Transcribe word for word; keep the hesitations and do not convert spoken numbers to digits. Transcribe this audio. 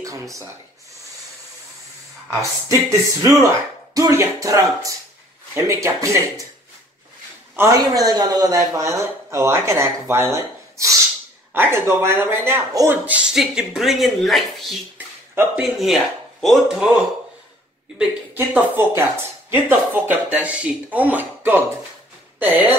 Commissary. I'll stick this ruler through your throat and make you bleed. Are you really gonna go that violent? Oh, I can act violent. Shh. I could go violent right now. Oh, shit, you're bringing knife heat up in here. Oh, oh. You better get the fuck out. Get the fuck out that shit. Oh my god. The hell?